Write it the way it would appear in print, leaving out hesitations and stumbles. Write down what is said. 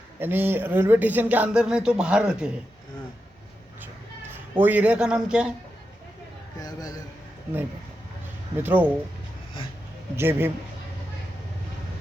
यानी railway station के अंदर नहीं तो बाहर रहते हैं? हाँ। वो एरिया का नाम क्या है? क्या मालूम। नहीं पता। मित्रों, जय भीम।